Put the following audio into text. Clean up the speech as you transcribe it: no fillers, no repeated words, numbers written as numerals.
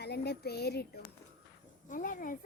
മലന്റെ പേരിട്ടോ. നല്ല രസം.